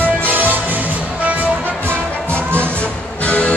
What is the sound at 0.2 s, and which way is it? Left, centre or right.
Music, right.